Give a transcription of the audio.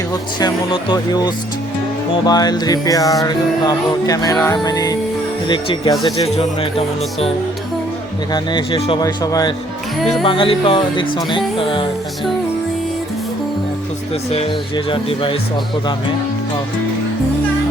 হচ্ছে মূলত used mobile repair, তারপর ক্যামেরা, মানে ইলেকট্রিক গ্যাজেটের জন্য এটা মূলত। এখানে এসে সবাই সবাই বেশ বাঙালি পাওয়া দেখছে অনেক, তারা এখানে খুঁজতেছে যে যার ডিভাইস অল্প দামে।